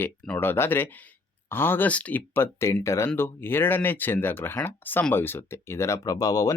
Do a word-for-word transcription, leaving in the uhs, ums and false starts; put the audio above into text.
ನೋಡೋದಾದರೆ, ಆಗಸ್ಟ್ ಇಪ್ಪತ್ತೆಂಟರಂದು ಎರಡನೇ ಚಂದ್ರಗ್ರಹಣ ಸಂಭವಿಸುತ್ತೆ. ಇದರ ಪ್ರಭಾವವನ್ನು.